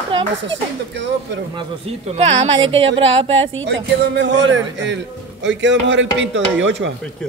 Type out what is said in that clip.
Masocito quedó, pero masocito, ¿no? Cama, le quería probar un pedacito. Hoy quedó mejor hoy quedó mejor el pinto de Yochoa.